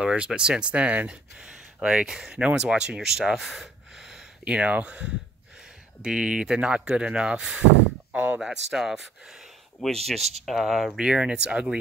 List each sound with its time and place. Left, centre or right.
0.0 s speech: right
0.7 s speech: right
3.0 s gasp: centre
4.5 s speech: right
8.1 s speech: right
8.6 s speech: centre
9.8 s speech: centre
10.9 s speech: right